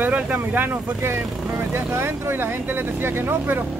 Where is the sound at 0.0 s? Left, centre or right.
Right.